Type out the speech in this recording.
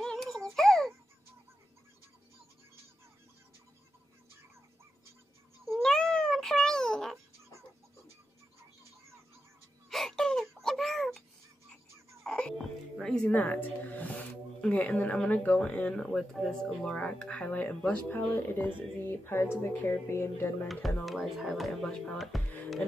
No, I'm crying. No, it broke. I'm not using that. Okay, and then I'm gonna go in with this Lorac Highlight and Blush Palette. It is the Pirates of the Caribbean Dead Man Tell No Lies Highlight and Blush Palette. And